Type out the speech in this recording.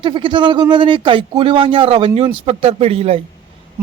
Certificate നൽകുന്നതിന് കൈക്കൂലി വാങ്ങിയ റവന്യൂ ഇൻസ്പെക്ടർ പിടിയിലായി.